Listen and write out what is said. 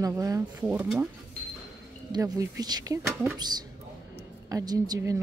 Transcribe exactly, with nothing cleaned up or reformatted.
Новая форма для выпечки. Упс. один девяносто.